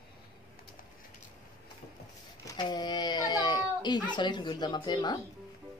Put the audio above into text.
Hii swali tungeuliza mapema.